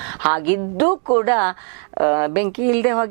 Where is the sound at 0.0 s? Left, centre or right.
Centre.